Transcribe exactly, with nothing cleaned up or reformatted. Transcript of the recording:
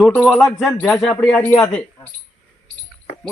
છોટું અલગ છે ને ભેંસ આપણી આ રહ્યા છે.